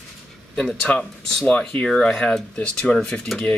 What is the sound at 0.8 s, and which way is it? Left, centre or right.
Speech, centre.